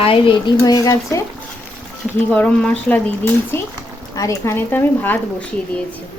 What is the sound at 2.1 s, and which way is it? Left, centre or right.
Speech, centre.